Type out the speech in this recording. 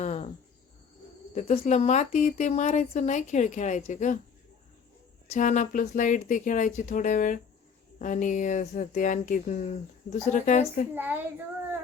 ते तसलं माती ते मारायचं नाही खेळ खेळायचे ग. छान आपलं स्लाईड ते खेळायची थोड्या वेळ आणि असं ते आणखी दुसरं काय असतं? स्लाइड.